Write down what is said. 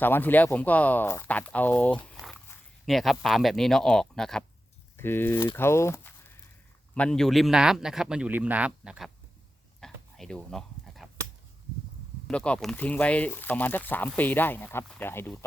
3 วันที่แล้วผมก็ตัดเอา เนี่ยครับปาล์มแบบนี้เนาะออกนะครับ คือเขา มันอยู่ริมน้ำนะครับ มันอยู่ริมน้ำนะครับ ให้ดูเนาะนะครับ แล้วก็ผมทิ้งไว้ประมาณสัก3 ปีได้นะครับเดี๋ยวให้ดู